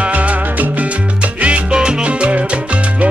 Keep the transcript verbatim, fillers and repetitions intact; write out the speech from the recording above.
Y conocer.